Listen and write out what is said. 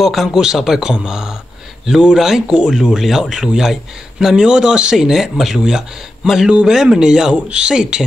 ခန်း 9 စာပိုဒ် 7 မှာ လူတိုင်းကိုယ်အလိုလျောက်လှူရ၏။ နှမြောသောစိတ်နဲ့မလှူရ။ မလှူဘဲမနေရဟု စိတ်ထင်။